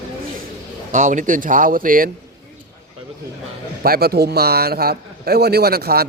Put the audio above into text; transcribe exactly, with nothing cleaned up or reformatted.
อ้าววันนี้ตื่นเช้าวะเซน ไปปทุมมา ไปปทุมมานะครับ เอ้ยวันนี้วันอังคาร